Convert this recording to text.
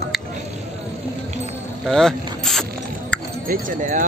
चले।